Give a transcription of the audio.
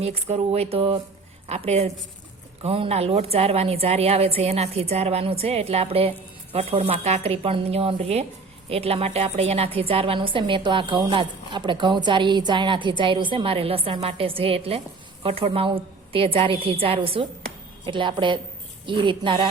Mix કરવું હોય તો આપણે ઘઉંના લોટ ચારવાની જારી આવે છે, એનાથી ચારવાનું છે. એટલે આપણે કઠોળમાં કાંકરી પણ ન રહે એટલા માટે આપણે એનાથી ચારવાનું છે. મેં તો આ ઘઉંના આપણે ઘઉં ચારી એ ચાયણાથી ચાર્યું છે. મારે લસણ માટે છે એટલે કઠોળમાં હું તે જારીથી ચારું છું. એટલે આપણે એ રીતના.